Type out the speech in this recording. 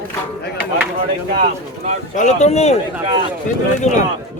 চলো তমু।